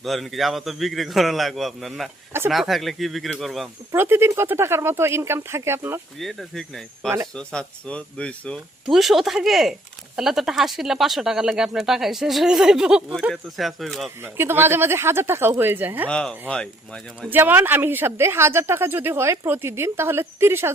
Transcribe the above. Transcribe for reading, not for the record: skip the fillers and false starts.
ধরেন কি আবার তো বিক্রি করা লাগবো আপনার, না? আচ্ছা, না থাকলে কি বিক্রি করবাম? প্রতিদিন কত টাকার মতো ইনকাম থাকে আপনার? এটা ঠিক নাই, 500, 700, 200। 200 থাকে? তাহলে তো একটা হাঁস কিনলে 500 টাকা লাগে, আপনার টাকাই শেষ হয়ে যাইব। ওইটা তো শেষ হইব আপনার। কিন্তু মাঝে মাঝে 1000 টাকাও হয়ে যায়। হ্যাঁ। হ্যাঁ, হয় মাঝে মাঝে। যেমন আমি হিসাব দিই, 1000 টাকা যদি হয় প্রতিদিন, তাহলে 30,000।